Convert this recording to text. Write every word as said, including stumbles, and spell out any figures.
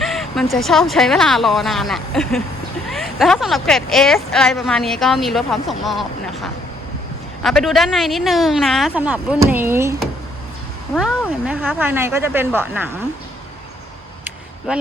มันจะชอบใช้เวลารอนานอะ แต่ถ้าสำหรับเกรด S อะไรประมาณนี้ก็มีรถพร้อมส่งมอบนะคะ เอาไปดูด้านในนิดนึงนะสำหรับรุ่นนี้ ว้าว เห็นไหมคะ ภายในก็จะเป็นเบาะหนัง ลวด